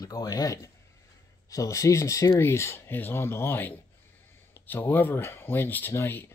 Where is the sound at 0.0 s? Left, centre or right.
Left.